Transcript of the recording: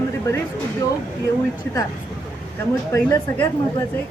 बरेच उद्योग येऊ इच्छितात. त्यामुळे पहिलं सगळ्यात महत्त्वाचं आहे.